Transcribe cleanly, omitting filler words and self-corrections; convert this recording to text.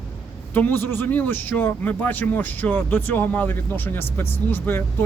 Тому зрозуміло, що ми бачимо, що до цього мали відношення спецслужби.